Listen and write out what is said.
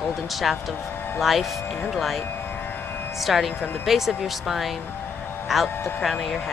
Golden shaft of life and light, starting from the base of your spine, out the crown of your head.